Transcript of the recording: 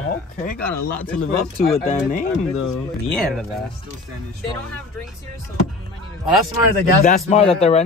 Okay, got a lot to live up to with that name, though. Mierda. Still standing strong. They don't have drinks here, so we might need to go. Oh, that's smart. The gas That's smart that they're right